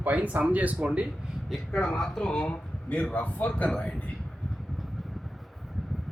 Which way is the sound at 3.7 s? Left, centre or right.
Centre.